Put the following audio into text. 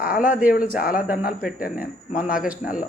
చాలా దేవుళ్ళు చాలా దండాలు పెట్టాను నేను మొన్న ఆగస్టు నెలలో.